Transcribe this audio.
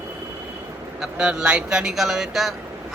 আপনার লাইট রানি কালার এটা।